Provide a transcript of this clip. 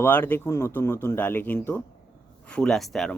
আবার দেখুন নতুন নতুন ডালে কিন্তু ফুল আসতে আরম্ভ।